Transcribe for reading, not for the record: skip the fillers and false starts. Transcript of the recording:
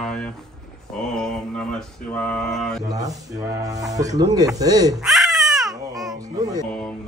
ओम नमः शिवाय, नमः शिवाय. उचलून घ्यायचंय. ओम नमः, ओम.